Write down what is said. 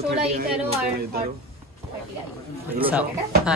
Motorola E13 আর Hot 30i। আচ্ছা, হ্যাঁ।